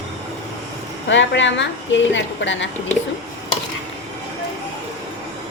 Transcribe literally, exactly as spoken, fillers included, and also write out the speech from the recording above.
હવે આપણે આમાં કેરીના ટુકડા નાખી દઈશું.